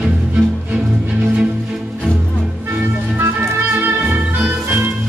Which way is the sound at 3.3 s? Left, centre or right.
Right.